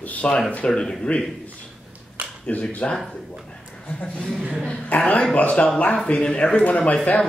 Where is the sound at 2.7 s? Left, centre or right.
Left.